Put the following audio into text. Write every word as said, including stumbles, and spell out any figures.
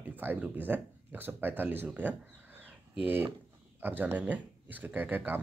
Five rupees है, एक सौ पैंतालीस रुपया। ये आप जानेंगे इसके क्या क्या काम।